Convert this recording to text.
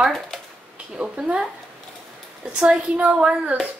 Can you open that? It's like, you know, one of those